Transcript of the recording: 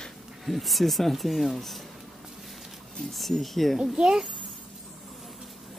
Let's see something else. Let's see here. I guess.